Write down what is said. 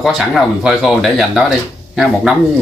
Có sẵn đâu mình phơi khô để dành đó đi ha, một nắm.